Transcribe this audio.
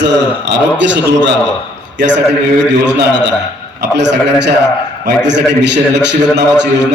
आरोग्य सुदृढ राहावं यासाठी विविध योजना आणत आहे. आपल्या सगळ्यांच्या माहितीसाठी मिशन लक्षवेध नावाची योजना.